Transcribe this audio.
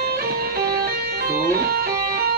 Two.